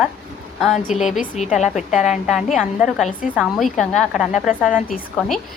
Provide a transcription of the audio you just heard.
Jalebi sweet అలా పెట్టారంట అండి. అందరూ కలిసి సామూహికంగా అక్కడ అన్నప్రసాదం తీసుకొని.